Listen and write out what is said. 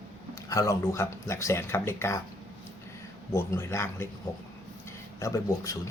เอาลองดูครับ หลักแสนครับเลข 9 บวกหน่วยล่างเลข 6 แล้วไปบวก